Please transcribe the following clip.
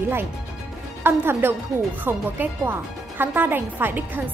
Lạnh. Âm thầm động thủ không có kết quả, hắn ta đành phải đích thân.